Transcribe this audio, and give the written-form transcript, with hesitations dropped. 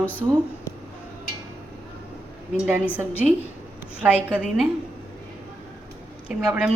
બનાવશું ભીંડાની સબ્જી ફ્રાય કરીને, કેમ કે આપણે.